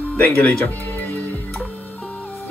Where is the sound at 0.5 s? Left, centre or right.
Left.